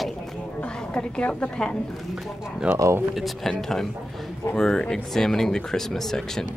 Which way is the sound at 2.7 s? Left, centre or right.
Right.